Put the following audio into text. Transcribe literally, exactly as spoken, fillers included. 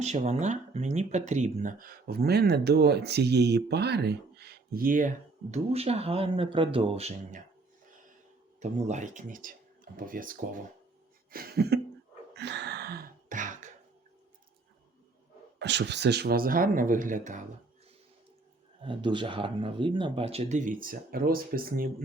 Що вона мені потрібна. В мене до цієї пари є дуже гарне продовження. Тому лайкніть обов'язково. Так. Щоб все ж у вас гарно виглядало. Дуже гарно видно, бачу, дивіться, розпис.